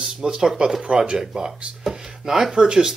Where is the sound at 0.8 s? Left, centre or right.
Right.